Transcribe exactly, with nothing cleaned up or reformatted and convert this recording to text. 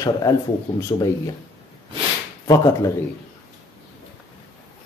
ألف وخمسمية فقط لا غير.